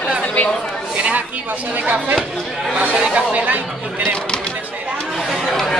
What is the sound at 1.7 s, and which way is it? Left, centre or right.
Speech, right.